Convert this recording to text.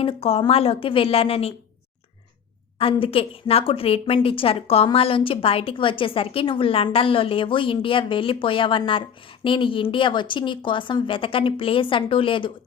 నేను కోమాలోకి వెళ్ళానని. అందుకే నాకు ట్రీట్మెంట్ ఇచ్చారు. కోమాలోంచి బయటికి వచ్చేసరికి నువ్వు లండన్లో లేవు, ఇండియా వెళ్ళిపోయావన్నారు. నేను ఇండియా వచ్చి నీ కోసం వెతకని ప్లేస్ అంటూ లేదు.